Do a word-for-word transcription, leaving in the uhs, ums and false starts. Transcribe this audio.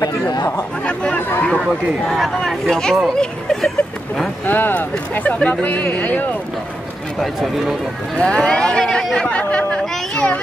Iki apa iki? Iki apa? Hah? Eh, es apa kuwi? Ayo. Tak ijoli loro.